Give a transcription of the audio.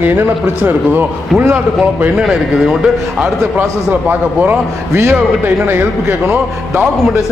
என்னென்ன பிரச்சனை இருக்குதோ, உள்நாட்டு குழப்பம் என்னென்ன இருக்குதுன்னு அடுத்த ப்ராசஸில் பார்க்க போகிறோம். விஓ கிட்ட என்னென்ன ஹெல்ப் கேட்கணும், டாக்குமெண்டேஷன்.